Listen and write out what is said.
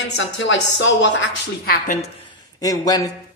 Until I saw what actually happened when.